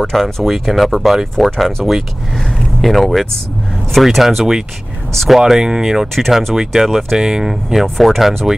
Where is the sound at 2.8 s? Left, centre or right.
Centre.